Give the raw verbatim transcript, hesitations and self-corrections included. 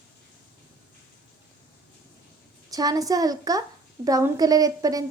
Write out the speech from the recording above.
छान असा हलका ब्राऊन कलर येतपर्यंत.